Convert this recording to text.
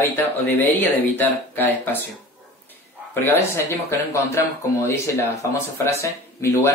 Habita o debería de habitar cada espacio. Porque a veces sentimos que no encontramos, como dice la famosa frase, mi lugar.